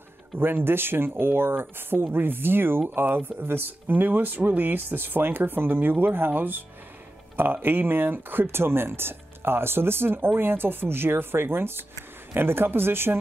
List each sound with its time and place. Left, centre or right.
0.4 s speech: right